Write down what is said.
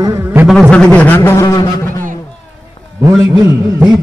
ടീമുകൾ ശ്രദ്ധിക്കുക, 2 ഓവറുകൾ മാത്രമേ ഉള്ളൂ. ബോളിംഗിൽ.